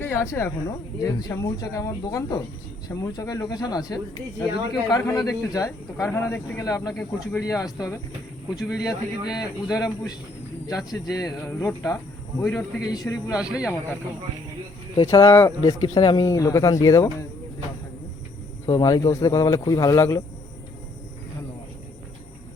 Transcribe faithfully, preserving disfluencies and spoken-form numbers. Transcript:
এই আছে এখনো, যেহেতু শ্যামপুর চকে আমার দোকান, তো শ্যামপুর চকের লোকেশন আছে। আর যদি কেউ কারখানা দেখতে চায়, তো কারখানা দেখতে গেলে আপনাকে কচুবেড়িয়া আসতে হবে। কচুবেড়িয়া থেকে যে উদয়রামপুর যাচ্ছে যে রোডটা, ওই রোড থেকে ঈশ্বরীপুর আসলেই আমার কারখানা। তো এছাড়া ডেসক্রিপশানে আমি লোকেশান দিয়ে দেবো। দেওয়া থাকবে। তো মালিকবাবুর সাথে কথা বলে খুবই ভালো লাগলো। ধন্যবাদ।